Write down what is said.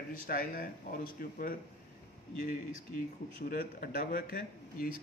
Style है और उसके ऊपर ये इसकी खूबसूरत अड्डा वर्क है। ये।